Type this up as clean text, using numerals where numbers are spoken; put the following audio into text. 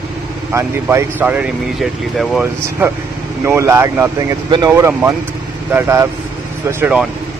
And the bike started immediately. There was no lag, nothing. It's been over a month that I have switched it on.